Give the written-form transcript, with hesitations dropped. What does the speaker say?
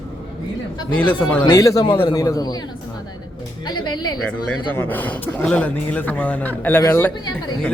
നീല സമാധാനം. നീല സമാധാനം, നീല സമാധാനം. നീലയാണോ സമാധാനം? അല്ല, വെള്ളയല്ലേ? വെള്ളയാണ് സമാധാനം. അല്ലല്ല, നീല സമാധാനമുണ്ട്. അല്ല, വെള്ള. ഞാൻ പറയും.